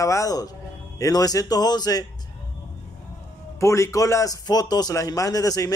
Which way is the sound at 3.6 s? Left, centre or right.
Left.